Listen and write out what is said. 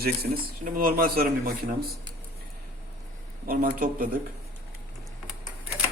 Şimdi bu normal sarım bir makinamız. Normal topladık.